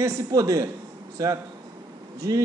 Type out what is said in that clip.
Esse poder, certo? De